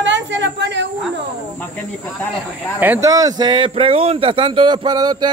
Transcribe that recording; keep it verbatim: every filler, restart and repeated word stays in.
Se lo pone uno. Más que ni pétalos compraron. Entonces, pregunta, ¿están todos parados?